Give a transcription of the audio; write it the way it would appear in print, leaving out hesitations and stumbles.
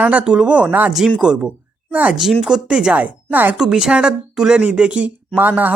বিছানাটা তুলবো না জিম করব? না জিম করতে যাই না, একটু বিছানাটা তুলে নিই, দেখি মা না।